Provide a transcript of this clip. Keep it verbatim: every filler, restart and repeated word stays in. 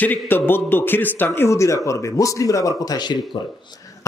শিরিক তো বৌদ্ধ, খ্রিস্টান, ইহুদিরা করবে, মুসলিমরা আবার কোথায় শিরিক করে?